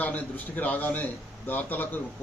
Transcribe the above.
దృష్టికి రాగానే దాతలకు.